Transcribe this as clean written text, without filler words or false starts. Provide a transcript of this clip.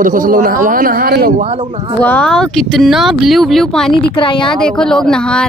देखो सब लोग वहाँ नहा रहे लोग, वहाँ लोग नहा। वाह कितना ब्लू ब्लू पानी दिख रहा है यहाँ, देखो लोग नहा।